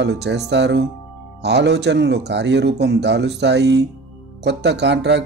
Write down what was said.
చేస్తారు. ఆలోచనలు కార్యరూపం దాలుస్తాయి. కొత్త కాంట్రాక్ట్.